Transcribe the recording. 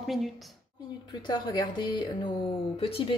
Minutes. Minutes plus tard, regardez nos petits.